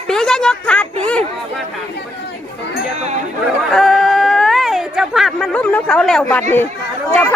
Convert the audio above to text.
ปีอย่ายกถาดปี เอ้ย เจ้าภาพมันลุ่มน้ำเขาแล้วบัดนี้เจ้าภาพ